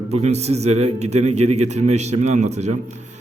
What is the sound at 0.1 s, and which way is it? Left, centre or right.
A man's voice, right.